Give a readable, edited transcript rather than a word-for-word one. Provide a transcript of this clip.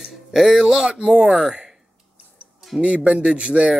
A lot more knee bendage there.